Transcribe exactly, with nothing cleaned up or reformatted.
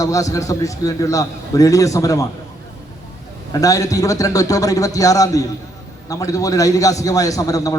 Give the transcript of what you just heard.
അവകാശങ്ങൾ സംരക്ഷിക്കാൻ വേണ്ടിയുള്ള ഒരു എളിയ സമരമാണ്. രണ്ടായിരത്തി ഇരുപത്തിരണ്ട് ഒക്ടോബർ ഇരുപത്തിയാറാം തീയതി നമ്മൾ ഇതുപോലൊരു ഐതിഹാസികമായ സമരം നമ്മൾ.